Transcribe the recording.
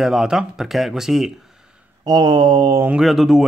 Elevata, perché così ho un grado 2.